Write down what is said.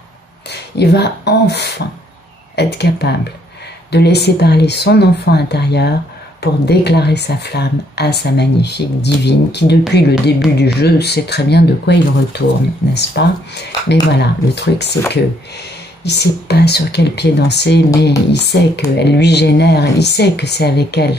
Il va enfin être capable de laisser parler son enfant intérieur pour déclarer sa flamme à sa magnifique divine qui, depuis le début du jeu, sait très bien de quoi il retourne, n'est-ce pas? Mais voilà, le truc, c'est que il sait pas sur quel pied danser, mais il sait qu'elle lui génère, il sait que c'est avec elle.